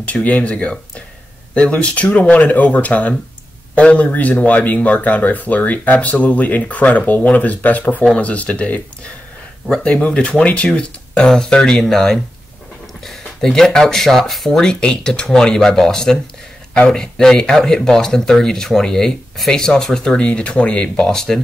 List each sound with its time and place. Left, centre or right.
0.0 s speech: left